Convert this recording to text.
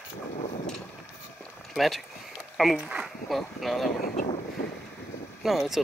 Magic. Well, no, that wouldn't. No, it's a